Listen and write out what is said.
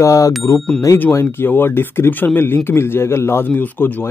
का ग्रुप नहीं ज्वाइन किया हुआ, डिस्क्रिप्शन में लिंक मिल जाएगा, लाजमी उसको ज्वाइन।